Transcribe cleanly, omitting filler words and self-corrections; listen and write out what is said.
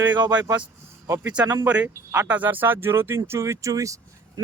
Talegaon bypass. ऑफिसचा number आहे 8007032424.